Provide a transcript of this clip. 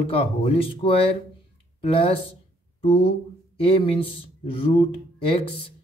का whole square plus 2 a means root x।